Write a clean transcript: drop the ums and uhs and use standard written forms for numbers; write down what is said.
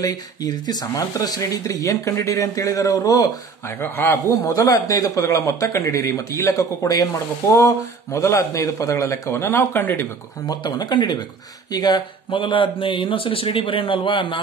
ಈ ರೀತಿ ಸಮಾಂತರ ಶ್ರೇಣಿ ಇದ್ರೆ ಏನ್ ಕಂಡುಹಿಡೀರಿ ಅಂತ ಹೇಳಿದಾರೆ ಅವರು. ಹಾಗೂ ಮೊದಲ 15 ಪದಗಳ ಮೊತ್ತ ಕಂಡುಹಿಡೀರಿ. ಮತ್ತೆ ಈ ಲೆಕ್ಕಕ್ಕೂ ಕೂಡ ಏನ್ ಮಾಡಬೇಕು? ಮೊದಲ 15 ಪದಗಳ ಲೆಕ್ಕವನ್ನ ನಾವು ಕಂಡುಹಿಡಿಬೇಕು, ಮೊತ್ತವನ್ನು ಕಂಡುಹಿಡಿಬೇಕು. ಈಗ ಮೊದಲ 15 ಇನ್ನೊಂದ್ಸಲ ಶ್ರೇಣಿ ಬರೆಯೋಣ ಅಲ್ವಾ?